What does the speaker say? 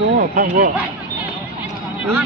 Thang bo.